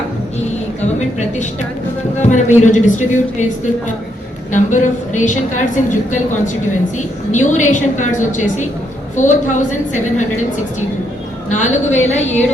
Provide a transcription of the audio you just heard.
ఈ గవర్నమెంట్ ప్రతిష్టాత్మకంగా మనం ఈరోజు డిస్ట్రిబ్యూట్ చేస్తున్న number of ration cards in Jukkal constituency, new ration cards వచ్చేసి 4762, 4700.